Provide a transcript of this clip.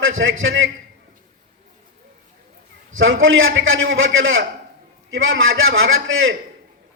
शैक्षणिक संकुल या ठिकाणी उभं केलं किंवा माझ्या भागातले.